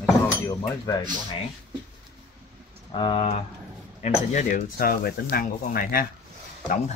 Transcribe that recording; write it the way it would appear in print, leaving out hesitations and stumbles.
Eco vừa mới về của hãng. Em sẽ giới thiệu sơ về tính năng của con này ha. Tổng.